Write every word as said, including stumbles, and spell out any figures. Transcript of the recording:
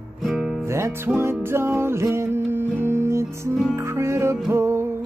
That's why, darling, it's incredible.